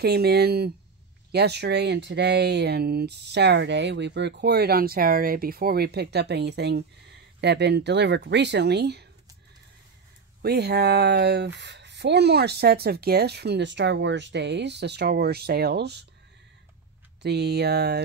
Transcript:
Came in yesterday and today and Saturday. We recorded on Saturday before we picked up anything that had been delivered recently. We have 4 more sets of gifts from the Star Wars days, the Star Wars sales. The